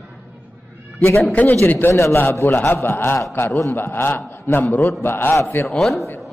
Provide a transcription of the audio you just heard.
Ya kan? Kan nyo carito dek Allah Abu Lahab baa, Karun baa, Namrud baa, Fir'aun.